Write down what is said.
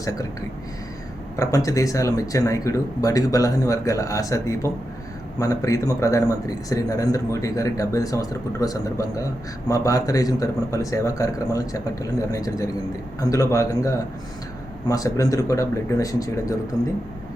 Secretary. ప్రపంచ దేశాల మెచ్చ నాయకుడు, బడుగు బలహీన వర్గాల ఆశాదీపం, మన ప్రియతమ ప్రధానమంత్రి శ్రీ నరేంద్ర మోడీ గారి 75 సంవత్సరాల పుట్టినరోజు సందర్భంగా మా భారత రైజింగ్ తరపున పలు సేవా కార్యక్రమాలను చేపట్టాలని నిర్ణయించడం జరిగింది. అందులో భాగంగా మా సభ్యులందరూ కూడా బ్లడ్ డొనేషన్ చేయడం జరుగుతుంది.